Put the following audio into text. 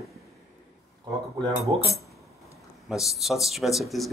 Coloca a colher na boca, mas só se tiver certeza que